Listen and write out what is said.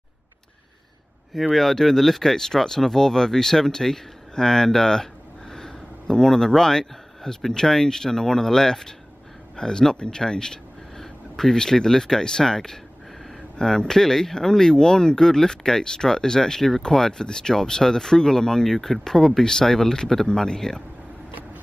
Here we are doing the liftgate struts on a Volvo V70, and the one on the right has been changed and the one on the left has not been changed. Previously the liftgate sagged. Clearly only one good liftgate strut is actually required for this job, so the frugal among you could probably save a little bit of money here.